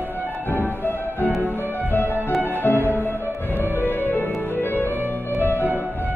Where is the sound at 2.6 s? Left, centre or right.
Left.